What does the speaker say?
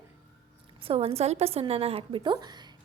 So ಒಂದು ಸ್ವಲ್ಪ ಸುಣ್ಣನ ಹಾಕಿಬಿಟ್ಟು.